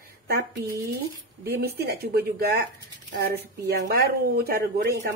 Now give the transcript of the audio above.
Tapi dia mesti nak cuba juga resepi yang baru, cara goreng ikan.